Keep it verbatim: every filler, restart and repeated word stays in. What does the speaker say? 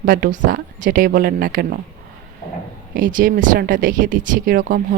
বা ডোসা, যেটাই বলেন না কেন। এই যে মিশ্রণটা দেখিয়ে দিচ্ছি কীরকম।